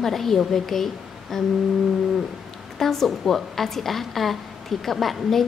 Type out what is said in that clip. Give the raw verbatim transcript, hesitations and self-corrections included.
Mà đã hiểu về cái um, tác dụng của axit a hát a thì các bạn nên.